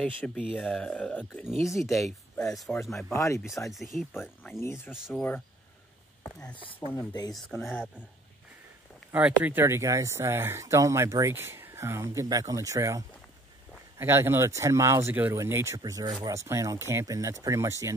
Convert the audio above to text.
It should be an easy day as far as my body, besides the heat, but my knees are sore. It's just one of them days it's gonna happen. All right, 3:30, guys. Done with my break. I'm getting back on the trail. I got like another 10 miles to go to a nature preserve where I was planning on camping. That's pretty much the end.